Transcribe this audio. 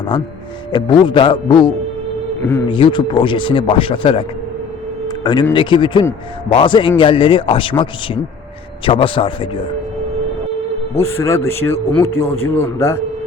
Burada bu YouTube projesini başlatarak önümdeki bütün bazı engelleri aşmak için çaba sarf ediyorum. Bu sıra dışı umut yolculuğunda.